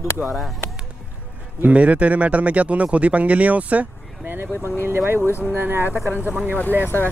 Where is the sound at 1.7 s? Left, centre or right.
Right.